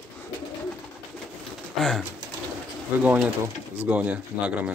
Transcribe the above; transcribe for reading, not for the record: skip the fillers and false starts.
Wygonię to, zgonię, nagram.